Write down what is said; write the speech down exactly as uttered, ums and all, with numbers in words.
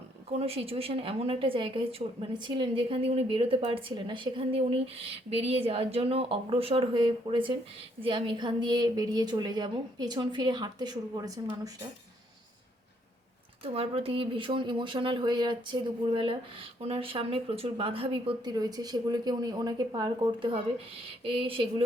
কোনো সিচুয়েশান এমন একটা জায়গায় মানে ছিলেন যেখান দিয়ে উনি বেরোতে পারছিলেন না, সেখান দিয়ে উনি বেরিয়ে যাওয়ার জন্য অগ্রসর হয়ে পড়েছেন যে আমি এখান দিয়ে বেরিয়ে চলে যাব। পেছন ফিরে হাঁটতে শুরু করেছেন মানুষটা। তোমার প্রতি ভীষণ ইমোশনাল হয়ে যাচ্ছে দুপুরবেলা। ওনার সামনে প্রচুর বাধা বিপত্তি রয়েছে, সেগুলোকে উনি ওনাকে পার করতে হবে। এই সেগুলো।